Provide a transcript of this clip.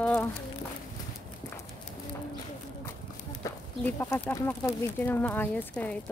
Hindi pa kasi ako makapag-video ng maayos kaya ito.